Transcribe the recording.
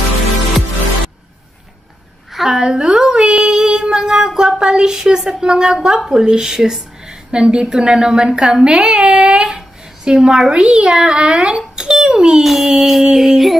Hello, mga guwapalicious at mga guwapolicious. Nandito na naman kami, si Maria and Kimi.